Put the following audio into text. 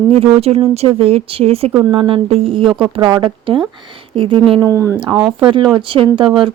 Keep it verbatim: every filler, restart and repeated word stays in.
ఎన్ని రోజుల నుంచో వెయిట్ చేసి కొన్నానండి ఈ యొక్క ప్రోడక్ట్. ఇది నేను ఆఫర్లో వచ్చేంత వరకు.